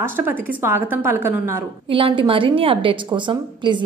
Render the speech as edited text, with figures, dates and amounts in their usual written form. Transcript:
రాష్ట్రపతికి స్వాగతం పలకనున్నారు. ఇలాంటి మరిన్ని అప్డేట్స్ కోసం ప్లీజ్.